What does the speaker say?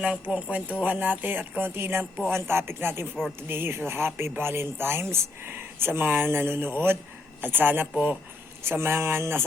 Lang po ang kwentuhan natin at konti lang po ang topic natin for today. So, happy Valentine's sa mga nanonood at sana po sa mga nasa